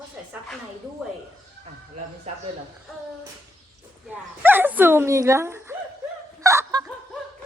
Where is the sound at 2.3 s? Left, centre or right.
Right.